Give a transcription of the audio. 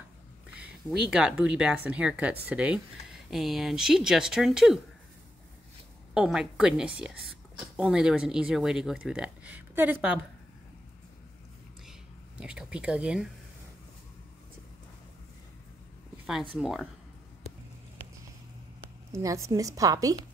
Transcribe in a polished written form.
We got booty baths and haircuts today, and she just turned 2. Oh my goodness, yes. If only there was an easier way to go through that. But that is Bob. There's Topeka again. We find some more. And that's Miss Poppy.